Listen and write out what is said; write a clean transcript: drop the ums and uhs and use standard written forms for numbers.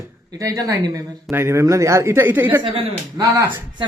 এটা 9 mm এর। 9 mm না? আর এটা এটা এটা 7 mm। না না।